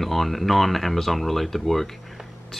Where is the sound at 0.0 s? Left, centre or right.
Centre.